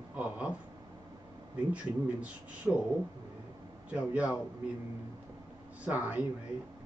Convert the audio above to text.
Of. Ling Chun means soul, right? Jiao Yao means sign, right?